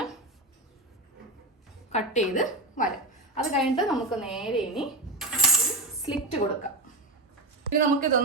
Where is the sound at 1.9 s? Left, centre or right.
Centre.